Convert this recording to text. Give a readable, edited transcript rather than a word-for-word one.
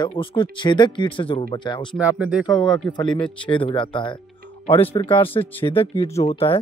उसको छेदक कीट से ज़रूर बचाएं। उसमें आपने देखा होगा कि फली में छेद हो जाता है और इस प्रकार से छेदक कीट जो होता है।